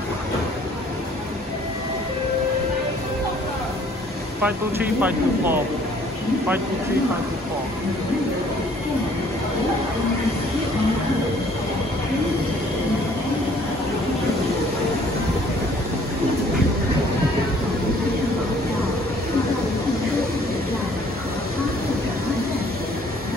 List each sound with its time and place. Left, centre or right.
5.0 s speech: centre